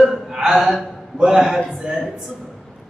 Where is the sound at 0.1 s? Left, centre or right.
Centre.